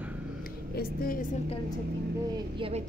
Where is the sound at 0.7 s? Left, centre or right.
Left.